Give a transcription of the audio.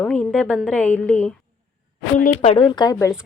ಹಿಂದೆ ಬಂದರೆ ಇಲ್ಲಿ ಪಡವಲಕಾಯಿ.